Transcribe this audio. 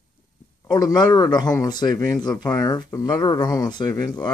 Or the matter of the Homo sapiens of planet Earth, the matter of the Homo sapiens.